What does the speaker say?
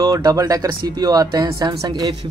Double decker CPU आते हैं Samsung A।